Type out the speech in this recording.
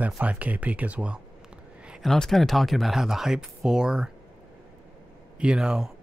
That 5K peak as well. And I was kind of talking about how the hype for, you know,